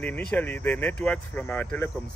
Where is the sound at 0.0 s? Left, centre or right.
Centre.